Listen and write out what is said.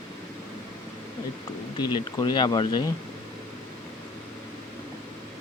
একটু ডিলিট করি, আবার যাই।